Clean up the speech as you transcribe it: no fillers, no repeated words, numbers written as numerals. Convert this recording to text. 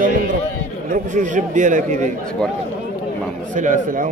دروك شوف الجب ديالها كي داير. تبارك الله. اللهم سلعه سلعه.